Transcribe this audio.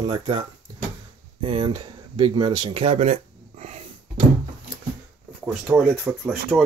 Like that. And big medicine cabinet. Of course, toilet, foot flush toilet.